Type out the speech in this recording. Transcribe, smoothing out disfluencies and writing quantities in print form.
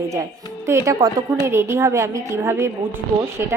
যায়। তো এটা কতক্ষণে রেডি হবে আমি কিভাবে বুঝবো সেটা।